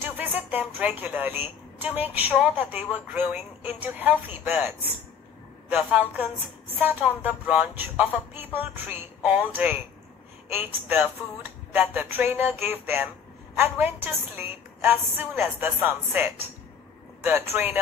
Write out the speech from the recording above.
To visit them regularly to make sure that they were growing into healthy birds. The falcons sat on the branch of a peepul tree all day, ate the food that the trainer gave them, and went to sleep as soon as the sun set. The trainer